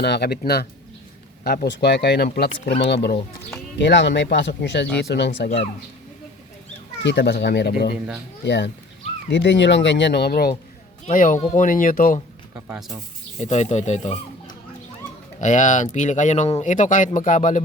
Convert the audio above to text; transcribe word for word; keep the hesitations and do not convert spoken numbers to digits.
Nakakabit na. Tapos kuha kayo ng flat screw mga bro. Kailangan may pasok nyo siya dito ng sagad. Kita ba sa camera bro? Din lang. Yan. Dito nyo lang ganyan mga bro. Ngayon, kukunin nyo to. Papasok. Ito, ito, ito, ito. Ayan, pili kayo ng ito kahit magkabali.